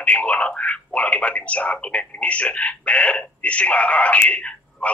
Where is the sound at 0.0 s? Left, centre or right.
Left.